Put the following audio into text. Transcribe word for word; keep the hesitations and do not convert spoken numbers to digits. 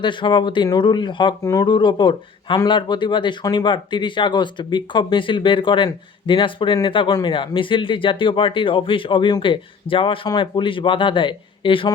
সভাপতি নুরুল হক নুরুর ওপর হামলার প্রতিবাদে শনিবার তিরিশ আগস্ট বিক্ষোভ মিছিল বের করেন দিনাজপুরের নেতাকর্মীরা। মিছিলটি জাতীয় পার্টির অফিস অভিমুখে যাওয়ার সময় পুলিশ বাধা দেয়। এ সময়।